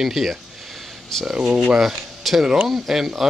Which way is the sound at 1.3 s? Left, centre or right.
Centre.